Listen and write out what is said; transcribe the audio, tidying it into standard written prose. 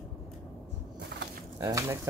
Next